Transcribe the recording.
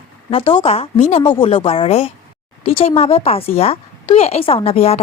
နတ်သိုးကမီးနဲ့မှုတ်ဖို့လုပ်ပါတော့တယ်။ဒီချိန်မှာပဲပါစီကသူ့ရဲ့အိတ်ဆောင်နတ်ဘုရား။